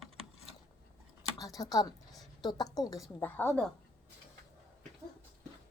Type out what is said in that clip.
아, 잠깐 또 닦고 오겠습니다. 아, 매워.